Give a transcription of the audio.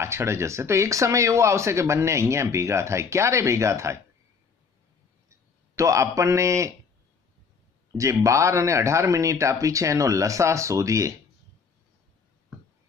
પાછળ જ હશે. તો એક સમય એવો આવશે કે બંને અહીંયા ભેગા થાય. ક્યારે ભેગા થાય? તો આપણને જે 12 અને 18 મિનિટ આપી છે એનો લસા શોધીએ.